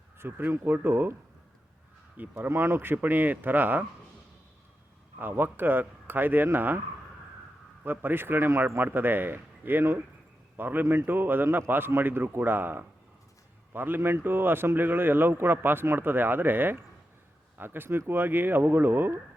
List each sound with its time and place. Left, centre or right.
0.2 s speech: right
2.1 s speech: right
2.5 s speech: right
5.2 s speech: right
7.9 s speech: right